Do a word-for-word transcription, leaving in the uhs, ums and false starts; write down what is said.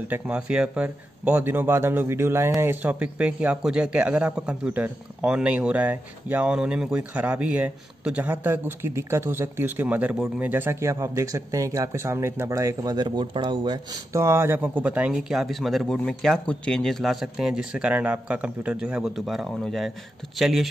Take mafia पर। बहुत दिनों बाद हम लोग वीडियो लाए हैं इस टॉपिक पे कि आपको जो है कि अगर आपका कंप्यूटर ऑन नहीं हो रहा है या ऑन होने में कोई ख़राबी है तो जहां तक उसकी दिक्कत हो सकती है उसके मदरबोर्ड में। जैसा कि आप आप देख सकते हैं कि आपके सामने इतना बड़ा एक मदरबोर्ड पड़ा हुआ है, तो आज आप आपको बताएंगे कि आप इस मदरबोर्ड में क्या कुछ चेंजेस ला सकते हैं जिसके कारण आपका कंप्यूटर जो है वो दोबारा ऑन हो जाए। तो चलिए।